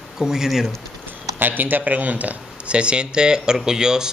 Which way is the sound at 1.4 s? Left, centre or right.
Right.